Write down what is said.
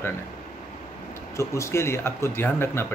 है। तो उसके लिए आपको ध्यान रखना पड़ेगा।